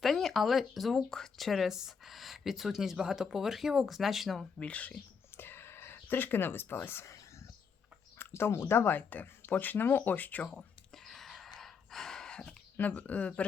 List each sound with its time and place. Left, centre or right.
0.0 s speech: centre
4.6 s speech: left
5.4 s a sound: left
8.2 s speech: left
9.0 s speech: left
10.9 s a sound: centre
11.5 s gasp: centre
13.0 s speech: left